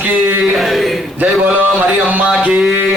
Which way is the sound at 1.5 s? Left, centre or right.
Right.